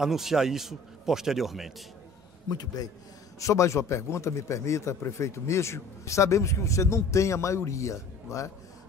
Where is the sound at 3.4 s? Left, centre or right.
Left.